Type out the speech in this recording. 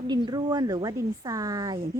ดินร่วนหรือว่าดินทรายอย่างที่